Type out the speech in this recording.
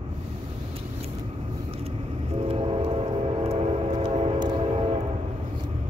(no speech)